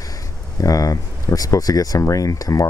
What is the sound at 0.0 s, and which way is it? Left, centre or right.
Speech, left.